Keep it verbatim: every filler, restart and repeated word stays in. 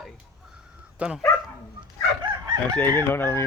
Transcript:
Ito no. Ayan si Eileen, no,